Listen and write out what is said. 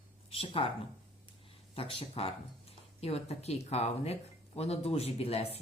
Шикарно. Так, шикарно. І от такий кавник, воно дуже білесеньке.